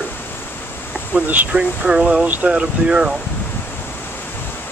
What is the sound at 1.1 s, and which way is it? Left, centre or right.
Speech, right.